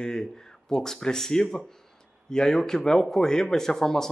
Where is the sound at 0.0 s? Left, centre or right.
Centre.